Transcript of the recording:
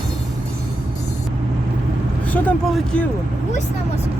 Що там полетіло? Гусь на Москву.